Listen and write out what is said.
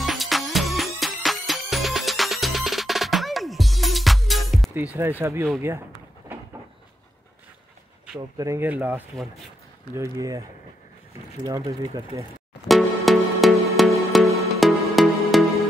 तीसरा हिस्सा भी हो गया, तो अब करेंगे लास्ट वन जो ये है, यहाँ पे भी करते हैं।